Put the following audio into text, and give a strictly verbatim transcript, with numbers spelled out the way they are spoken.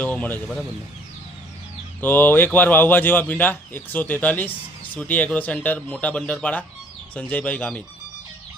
એવો મળે છે, બરાબર ને? તો એકવાર વાવવા જેવા ભીંડા એકસો તેતાલીસ, sweetie agro centre, મોટા બંદરપાડા, સંજયભાઈ ગામિત.